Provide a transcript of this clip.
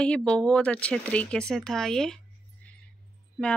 ही बहुत अच्छे तरीके से था ये। मैं।